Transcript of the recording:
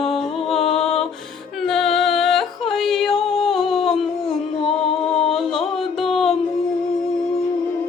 Нехай йому молодому.